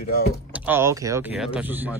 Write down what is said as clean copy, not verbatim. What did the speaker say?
It out. Oh, okay. I thought you said.